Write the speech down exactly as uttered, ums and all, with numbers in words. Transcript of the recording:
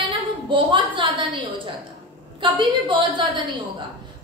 है ना, वो बहुत ज्यादा नहीं हो जाता, कभी भी बहुत ज्यादा नहीं होगा।